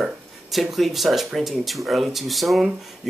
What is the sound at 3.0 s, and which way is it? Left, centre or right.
Bee, centre.